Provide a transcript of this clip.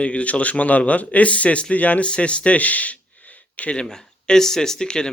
İlgili çalışmalar var. Eş sesli yani sesteş kelime. Eş sesli kelime.